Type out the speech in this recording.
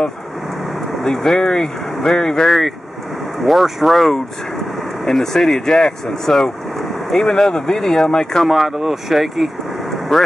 The very, very, very worst roads in the city of Jackson. So even though the video may come out a little shaky, rest